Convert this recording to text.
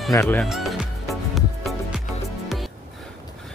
Meghalaya.